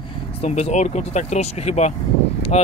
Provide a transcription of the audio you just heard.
Z tą bezorką to tak troszkę chyba, ale